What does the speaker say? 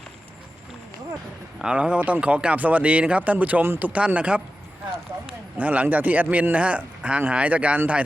เอาละครับก็ต้องขอกราบสวัสดีนะครับ ท่านผู้ชมทุกท่านนะครับ นะหลังจากที่แอดมินนะฮะห่างหายจากการถ่าย